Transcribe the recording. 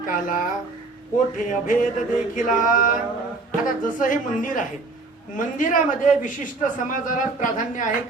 काला कोठे अभेद देखिला. आता जसं हे मंदिर आहे, मंदिरामध्ये विशिष्ट समाजाला प्राधान्य आहे.